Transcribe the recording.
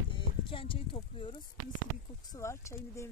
Diken çayı topluyoruz. Mis gibi kokusu var. Çayını.